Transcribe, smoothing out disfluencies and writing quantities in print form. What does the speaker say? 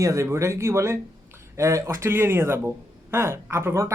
নিয়ে যাবো, ওটাকে কি বলে, অস্ট্রেলিয়া নিয়ে যাব। হ্যাঁ, আপনার কোনো।